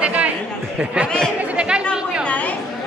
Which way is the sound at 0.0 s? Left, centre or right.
Right.